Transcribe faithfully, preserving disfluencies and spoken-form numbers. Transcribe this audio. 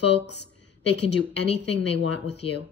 Folks, they can do anything they want with you.